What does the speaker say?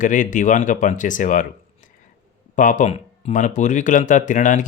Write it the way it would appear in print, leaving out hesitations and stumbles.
దగ్గరే దివాన్గా పనిచేసేవారు. పాపం మన పూర్వీకులంతా తినడానికి.